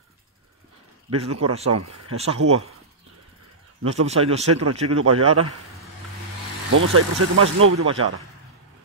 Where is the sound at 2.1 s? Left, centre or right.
Centre.